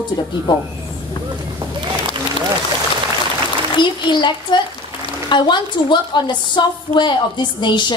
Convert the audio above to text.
To the people. If elected, I want to work on the software of this nation.